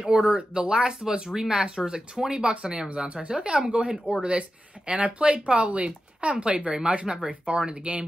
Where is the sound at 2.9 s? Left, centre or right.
Right.